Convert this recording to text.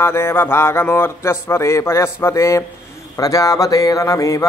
देव भागमूर्त्यस्वती पयस्वती प्रजापतेरनमीव।